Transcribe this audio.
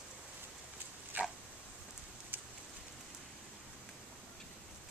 (no speech)